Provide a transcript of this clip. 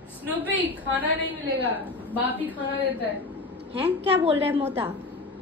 Snoopy खाना नहीं मिलेगा, बाप ही खाना देता है। हैं, क्या बोल रहे हैं मोता?